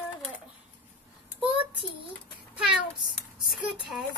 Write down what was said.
40 pounds scooters.